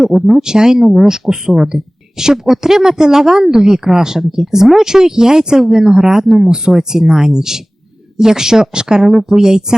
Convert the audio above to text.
1 чайну ложку соди. Щоб отримати лавандові крашанки, змочують яйця в виноградному соці на ніч. Якщо шкаралупу яйця